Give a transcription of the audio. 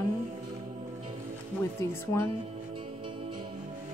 With this one.